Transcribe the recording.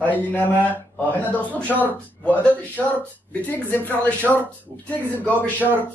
أينما. هنا ده أسلوب شرط، وأداة الشرط بتجزم فعل الشرط وبتجزم جواب الشرط.